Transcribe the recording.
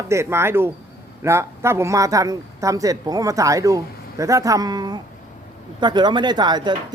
ปเดตมาให้ดูนะถ้าผมมาทันทำเสร็จผมก็มาถ่ายให้ดู แต่ถ้าเกิดว่าไม่ได้ถ่ายจะ